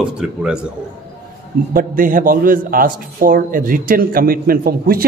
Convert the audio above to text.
Of Tripura as a whole. But they have always asked for a written commitment from whichever.